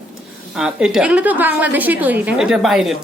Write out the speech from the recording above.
আর এটা এগুলো তো বাংলাদেশে তৈরি না? এটা বাইরের।